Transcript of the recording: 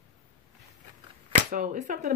So it's something.